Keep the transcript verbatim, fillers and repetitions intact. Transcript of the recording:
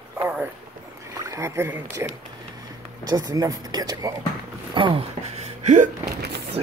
Alright, I've been in the gym. Just enough to catch 'em all. Oh.